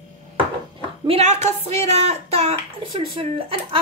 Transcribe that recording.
ملعقة صغيرة تاع الفلفل.